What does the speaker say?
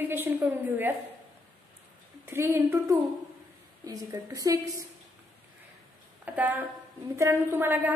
Multiplication करून घेऊयात. 3 into 2 is equal to 6. आता मित्रांनो, तुम्हाला.